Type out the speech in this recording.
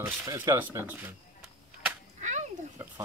It's got a spin.